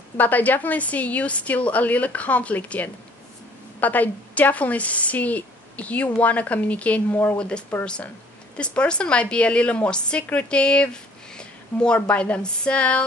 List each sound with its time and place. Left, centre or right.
0.2 s a woman's voice: left